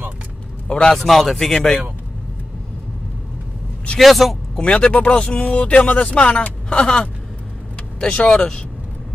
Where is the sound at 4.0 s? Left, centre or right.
Centre.